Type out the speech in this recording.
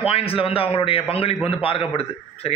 பாயிண்ட்ஸில் வந்து அவங்களுடைய பங்களிப்பு வந்து பார்க்கப்படுது. சரி.